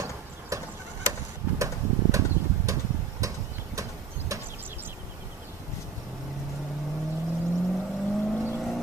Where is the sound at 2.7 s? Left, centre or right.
Right.